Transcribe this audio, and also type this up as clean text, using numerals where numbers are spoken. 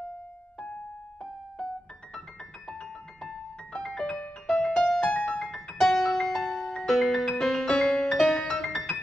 (no speech)